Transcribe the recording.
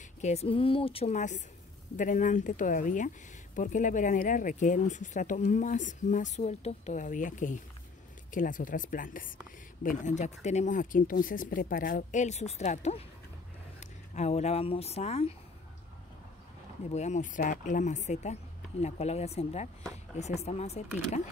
Que es mucho más drenante todavía, porque la veranera requiere un sustrato más suelto todavía que las otras plantas. Bueno, ya que tenemos aquí entonces preparado el sustrato, ahora les voy a mostrar la maceta en la cual la voy a sembrar. Es esta macetica.